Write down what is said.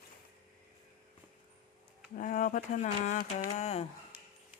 ลาวพัฒนาค่ะ